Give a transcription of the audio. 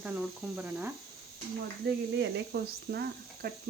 ಅಂತ ನೋಡ್ಕೊಂಬರೋಣ. ಮೊದಲಿಗೆ ಇಲ್ಲಿ ಎಲೆಕೋಸನ್ನ ಕಟ್.